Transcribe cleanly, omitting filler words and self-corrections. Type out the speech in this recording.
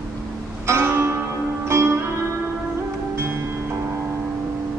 (no speech)